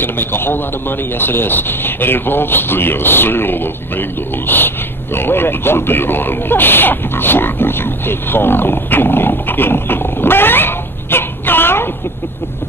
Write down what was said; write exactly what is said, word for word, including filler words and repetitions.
Going to make a whole lot of money. Yes, it is. It involves the uh, sale of mangoes uh, in the Caribbean islands, to be frank with you. It falls into the.